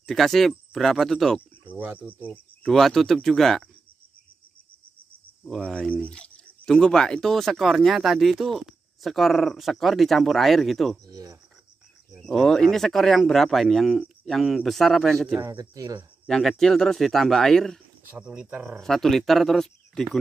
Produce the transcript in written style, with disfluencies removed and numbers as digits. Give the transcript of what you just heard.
Dikasih berapa tutup? 2 tutup. 2 tutup juga. Wah, ini. Tunggu Pak, itu sekornya tadi itu sekor dicampur air gitu. Iya. Oh, ini sekor yang berapa ini? Yang besar apa yang kecil? Yang kecil. Yang kecil terus ditambah air 1 liter. 1 liter terus digunakan.